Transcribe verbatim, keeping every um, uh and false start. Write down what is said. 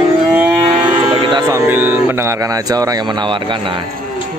Coba kita sambil mendengarkan aja orang yang menawarkan. Nah.